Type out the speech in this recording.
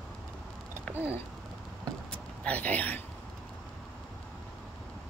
That was very hard.